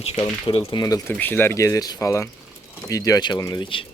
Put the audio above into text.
Çıkalım, pırıltı mırıltı bir şeyler gelir falan. Video açalım dedik.